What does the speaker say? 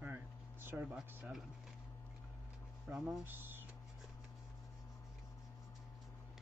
Alright, start box 7. Ramos.